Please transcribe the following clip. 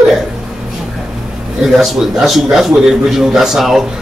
At it. And that's where the original, that's how.